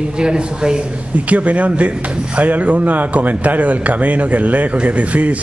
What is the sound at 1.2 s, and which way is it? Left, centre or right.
A man's voice, right.